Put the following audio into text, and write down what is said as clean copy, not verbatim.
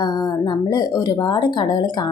നമ്മൾ ഒരുപാട് കടകൾ.